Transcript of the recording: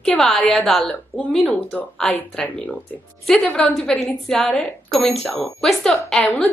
che varia dal 1 minuto ai 3 minuti. Siete pronti per iniziare? Cominciamo! Questo è un